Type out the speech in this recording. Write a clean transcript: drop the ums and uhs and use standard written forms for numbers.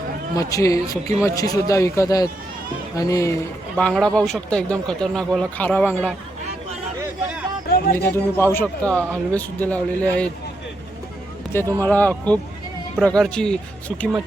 मच्छी, सुकी मच्छीसुद्धा विकत आहेत आणि बांगडा पाहू शकता, एकदम खतरनाकवाला खारा बांगडा. आणि इथे तुम्ही पाहू शकता, हलवेसुद्धा लावलेले आहेत. इथे तुम्हाला खूप प्रकारची सुकी मच्छी.